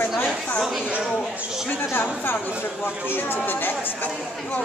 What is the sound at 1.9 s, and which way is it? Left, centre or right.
Speech, left.